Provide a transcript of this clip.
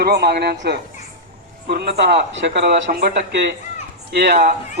सर्व मागण्यांचं पूर्णतः 100% या.